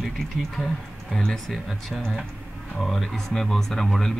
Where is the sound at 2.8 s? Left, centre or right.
Centre.